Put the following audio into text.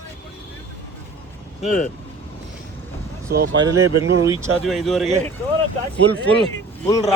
So finally Bengaluru reach ಆದ್ವಿ 5:30ಗೆ. Full full full.